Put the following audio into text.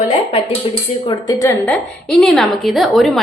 പോലെ പറ്റി പിടിച്ച് കൊടുത്തിട്ടുണ്ട്. ഇനി നമുക്കിത് ഒരു